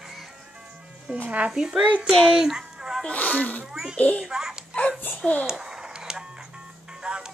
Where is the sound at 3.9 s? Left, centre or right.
Left.